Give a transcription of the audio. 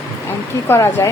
কি করা যায়।